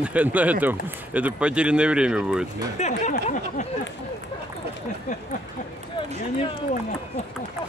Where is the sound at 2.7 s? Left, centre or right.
Left.